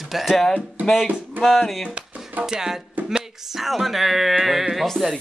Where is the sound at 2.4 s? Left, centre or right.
Centre.